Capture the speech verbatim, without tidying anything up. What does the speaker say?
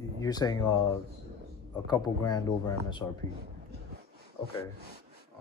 You're saying uh, a couple grand over M S R P. Okay.